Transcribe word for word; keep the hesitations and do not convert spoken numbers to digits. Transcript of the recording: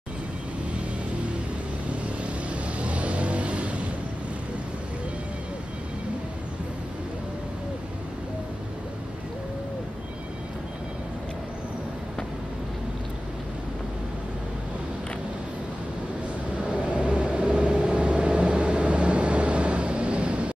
(no speech)